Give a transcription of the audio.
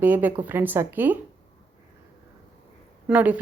ಬೇಯಬೇಕು ಫ್ರೆಂಡ್ಸ್ ಅಕ್ಕಿ. ನೋಡಿ.